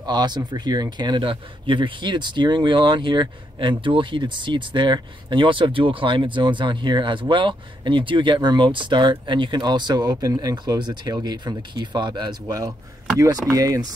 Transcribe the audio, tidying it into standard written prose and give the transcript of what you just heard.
Awesome for here in Canada. You have your heated steering wheel on here and dual heated seats there. And you also have dual climate zones on here as well. And you do get remote start, and you can also open and close the tailgate from the key fob as well. USB-A and